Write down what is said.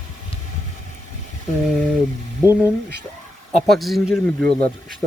Bunun işte apak zincir mi diyorlar işte.